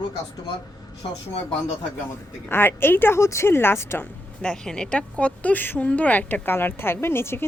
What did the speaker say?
Customer সবসময় বান্দা থাকবে আমাদের থেকে। আর এইটা হচ্ছে লাস্ট অন, দেখেন এটা কত সুন্দর একটা কালার থাকবে, নিচে।